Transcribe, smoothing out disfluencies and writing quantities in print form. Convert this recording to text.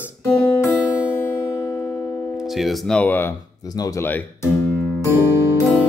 See, there's no delay.